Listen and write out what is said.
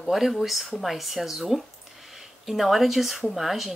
Agora eu vou esfumar esse azul. E na hora de esfumar, gente,